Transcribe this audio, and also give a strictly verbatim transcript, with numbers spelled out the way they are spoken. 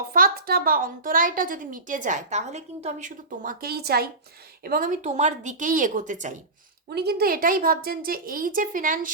তফাতটা বা অন্তরায়টা যদি মিটে যায়, তাহলে কিন্তু আমি শুধু তোমাকেই চাই এবং আমি তোমার দিকেই এগোতে চাই। উনি কিন্তু এটাই ভাবছেন যে এই যে ফিনান্সিয়াল।